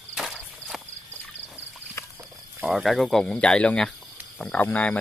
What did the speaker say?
Rồi cái cuối cùng cũng chạy luôn nha. Tổng cộng nay mình.